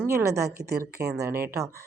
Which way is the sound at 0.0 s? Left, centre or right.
Right.